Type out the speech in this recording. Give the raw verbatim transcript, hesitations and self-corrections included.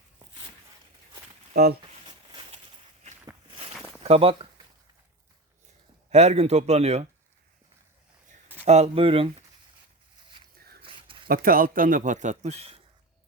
Al. Kabak. Her gün toplanıyor. Al buyurun. Bak da alttan da patlatmış.